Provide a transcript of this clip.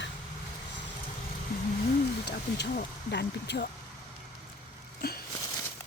จะเอาเป็นช่อ ดันเป็นช่อ